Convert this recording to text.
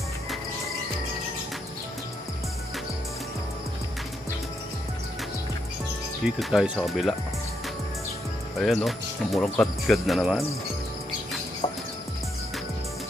Dito tayo sa kabila. Ayan o, namulangkadkad na naman.